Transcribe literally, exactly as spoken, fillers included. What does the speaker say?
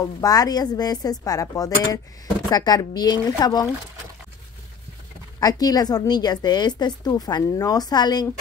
Varias veces para poder sacar bien el jabón. Aquí las hornillas de esta estufa no salen.